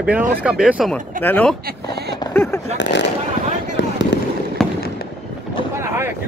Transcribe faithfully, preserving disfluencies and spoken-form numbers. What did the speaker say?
Bem na nossa cabeça, mano. Não é não? Olha o para-raio aqui.